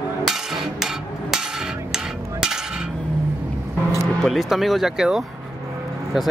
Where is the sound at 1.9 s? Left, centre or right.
Centre.